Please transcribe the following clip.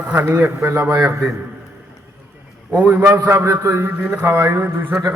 খানি এক বেলা বা একদিন। অউ ইমাম সাবরে তো ই দিন খাওয়াইনু 200 টেকা।